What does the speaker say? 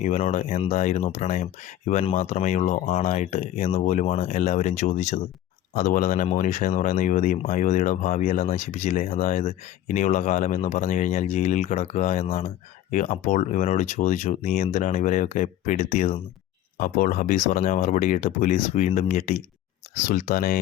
ഇവനോട് എന്തായിരുന്നു പ്രണയം, ഇവൻ മാത്രമേയുള്ളൂ ആണായിട്ട് എന്ന് പോലുമാണ് എല്ലാവരും ചോദിച്ചത്. അതുപോലെ തന്നെ മോനിഷ എന്ന് പറയുന്ന യുവതിയും ആ യുവതിയുടെ ഭാവിയെല്ലാം നശിപ്പിച്ചില്ലേ, അതായത് ഇനിയുള്ള കാലമെന്ന് പറഞ്ഞു കഴിഞ്ഞാൽ ജയിലിൽ കിടക്കുക എന്നാണ്. അപ്പോൾ ഇവനോട് ചോദിച്ചു, നീ എന്തിനാണ് ഇവരെയൊക്കെ പെടുത്തിയതെന്ന്. അപ്പോൾ ഹബീസ് പറഞ്ഞ മറുപടി കേട്ട് പോലീസ് വീണ്ടും ഞെട്ടി. സുൽത്താനെ.